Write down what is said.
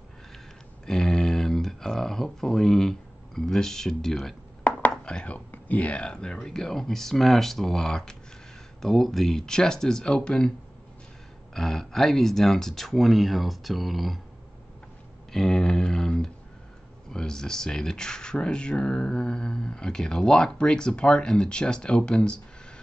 And hopefully this should do it. I hope. Yeah, there we go. We smashed the lock. The chest is open. Ivy's down to 20 health total. And what does this say? The treasure. Okay, the lock breaks apart and the chest opens.